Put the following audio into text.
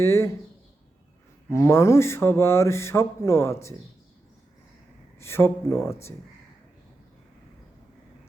মানুষ হবার স্বপ্ন আছে, স্বপ্ন আছে।